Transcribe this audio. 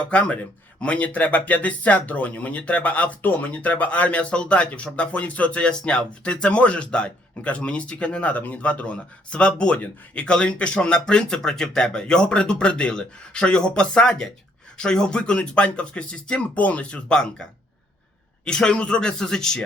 В камері. Мені треба 50 дронів, мені треба авто, мені треба армія солдатів, щоб на фоні всього це я сняв. Ти це можеш дати? Він каже: "Мені стільки не треба, мені два дрона". Свободен. І коли він пішов на принцип проти тебе, його предупредили, що його посадять, що його виконуть з банківської системи повністю з банка. І що йому зроблять СЗЧ.